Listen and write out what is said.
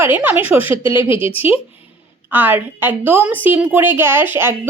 পারেন, আমি সর্ষের তেলে ভেজেছি। আর একদম সিম করে গ্যাস, একদম।